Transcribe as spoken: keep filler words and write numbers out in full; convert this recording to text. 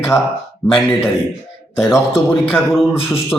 Mandatory. তাই রক্ত পরীক্ষা করুন, সুস্থ।